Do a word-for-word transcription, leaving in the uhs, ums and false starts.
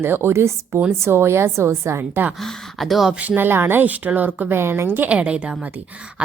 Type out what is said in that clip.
ഒരു spoon soya സോസാണ് കേട്ടോ. അത് ഓപ്ഷണലാണ്, ഇഷ്ടമുള്ളവർക്ക് വേണമെങ്കിൽ ആഡ് ചെയ്താൽ മതി.